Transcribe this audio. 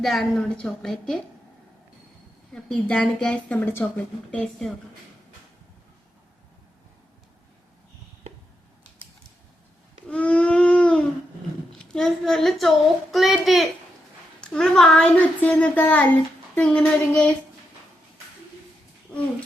ഇതാണ് നമ്മുടെ ചോക്ലേറ്റ്. അപ്പം ഇതാണ് ഗൈസ് നമ്മുടെ ചോക്ലേറ്റ്. ടേസ്റ്റ് നോക്കാം. നല്ല ചോക്ലേറ്റ് നമ്മൾ വായിൽ വെച്ച് കഴിഞ്ഞിട്ട് അത് അലുത്തിങ്ങനെ വരും ഗൈസ്.